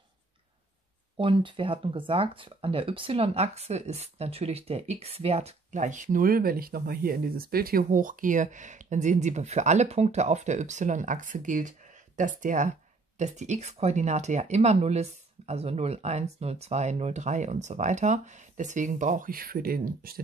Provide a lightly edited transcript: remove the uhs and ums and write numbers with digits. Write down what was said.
Und wir hatten gesagt, an der y-Achse ist natürlich der x-Wert gleich 0. Wenn ich nochmal hier in dieses Bild hier hochgehe, dann sehen Sie, für alle Punkte auf der y-Achse gilt, dass die x-Koordinate ja immer 0 ist, also 0, 1, 0, 2, 0, 3 und so weiter. Deswegen brauche ich für den Schnitt